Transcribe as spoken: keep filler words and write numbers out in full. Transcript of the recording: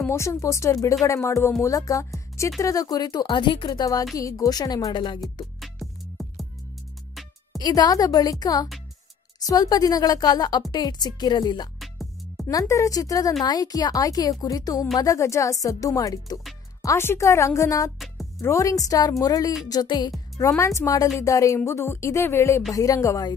Motion poster ಬಿಡುಗಡೆ ಮಾಡುವ ಮೂಲಕ ಚಿತ್ರದ ಕುರಿತು ಅಧಿಕೃತವಾಗಿ ಘೋಷಣೆ ಮಾಡಲಾಗಿತ್ತು. ಇದಾದ ಬಳಿಕ ಸ್ವಲ್ಪ ದಿನಗಳ ಕಾಲ ಅಪ್ಡೇಟ್ ಸಿಕ್ಕಿರಲಿಲ್ಲ. ನಂತರ ಚಿತ್ರದ ನಾಯಕಿಯ ಆಯ್ಕೆಯ ಕುರಿತು ಮದಗಜ ಸದ್ದು ಮಾಡಿತ್ತು. ಆಶಿಕಾ ರಂಗನಾಥ್ ರೋರಿಂಗ್ ಸ್ಟಾರ್ ಮುರಳಿ ಜೊತೆ ರೊಮ್ಯಾನ್ಸ್ ಮಾಡಲಿದ್ದಾರೆ ಎಂಬುದು ಇದೇ ವೇಳೆ ಬಹಿರಂಗವಾಯಿತು.